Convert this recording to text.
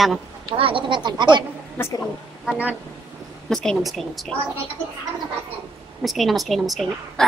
Mo. Uy, maskrino. Maskrino, maskrino, maskrino. Maskrino, maskrino, maskrino.